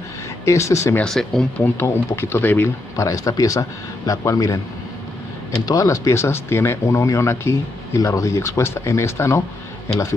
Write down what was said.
Ese se me hace un punto un poquito débil para esta pieza, la cual miren, en todas las piezas tiene una unión aquí y la rodilla expuesta. En esta no, en las